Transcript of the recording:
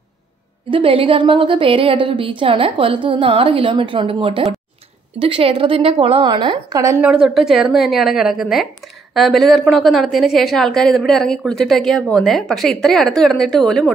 ഇത് ബലികർമ്മങ്ങൾക്ക് പേര് കേട്ടൊരു ബീച്ചാണ്. കൊല്ലത്ത് നിന്ന് 6 കിലോമീറ്റർ ഉണ്ട് ഇങ്ങോട്ട്. ഇത് ക്ഷേത്രത്തിന്റെ കുളമാണ്. കടലിനോട് തൊട്ട് ചേർന്ന് തന്നെയാണ് കിടക്കുന്നത്. ബലിതർപ്പണമൊക്കെ നടത്തിയതിന് ശേഷം ആൾക്കാർ ഇവിടെ ഇറങ്ങി കുളിച്ചിട്ടൊക്കെയാണ് പോകുന്നത്. പക്ഷേ ഇത്രയും അടുത്ത് കിടന്നിട്ട് പോലും.